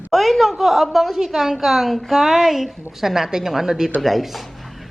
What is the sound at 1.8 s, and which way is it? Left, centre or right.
Speech, centre.